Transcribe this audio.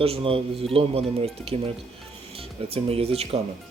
Теж вона з відломаними ось такими от цими язичками.